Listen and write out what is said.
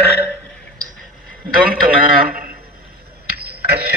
Dom tiŋa.